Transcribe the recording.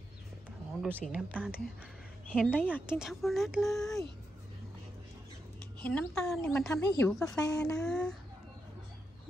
โอ้ดูสีน้ำตาลเถอะเห็นแล้วอยากกินช็อกโกแลตเลย เห็นน้ำตาลเนี่ยมันทำให้หิวกาแฟนะ